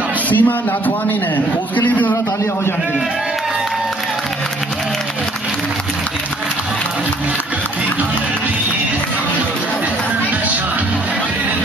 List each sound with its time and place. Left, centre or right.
0.3 s a man's voice: left